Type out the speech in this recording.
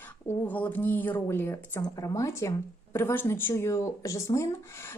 У головній ролі в цьому ароматі. Переважно чую жасмин.